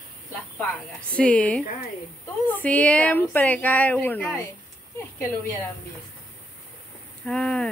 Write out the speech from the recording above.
Las paga. Sí. Todo siempre cae uno. Cae. Es que lo hubieran visto. Ay.